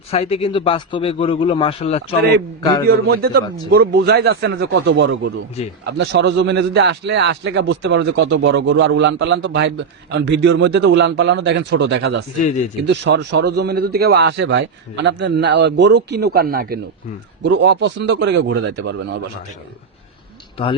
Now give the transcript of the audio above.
সাইতে কিন্তু বাস্তবে গরুগুলো মাশাআল্লাহ চমৎকার। ভিডিওর মধ্যে তো গরু বোঝাই যাচ্ছে না যে কত বড় গরু। জি। আপনার সরজমিনে যদি আসলে বুঝতে পারবো যে কত বড় গরু। আর উলান পালান তো ভাই, এখন ভিডিওর মধ্যে তো উলান পালানো দেখেন ছোট দেখা যাচ্ছে। জি জি জি। কিন্তু সরজমিনে যদি কেউ আসে ভাই, মানে আপনার গরু কিনুক আর না কিনুক, গরু অপছন্দ করে কেউ ঘুরে যাইতে পারবেন আমার বাসা থেকে। তাহলে।